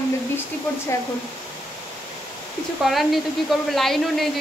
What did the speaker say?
বৃষ্টি পড়ছে এখন, কিছু করার নেই তো কী করবো, লাইনও নেই।